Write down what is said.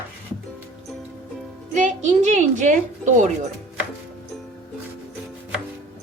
Ve ince ince doğruyorum.